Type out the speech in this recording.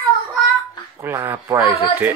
Ku lapo ae sih, Dik?